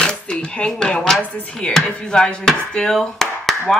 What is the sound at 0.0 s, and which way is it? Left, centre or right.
Speech, centre.